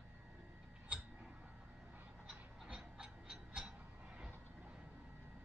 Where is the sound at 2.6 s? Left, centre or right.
Centre.